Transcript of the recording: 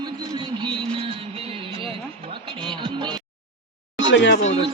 घ्या.